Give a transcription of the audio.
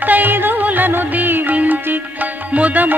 ముత్తైదువులను దీవించి ముదము.